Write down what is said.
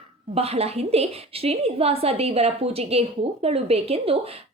ಬಹಳ ಹಿಂದೆ ಶ್ರೀನಿವಾಸ ದೇವರ ಪೂಜೆಗೆ ಹೂಗಳು ಬೇಕೆಂದು.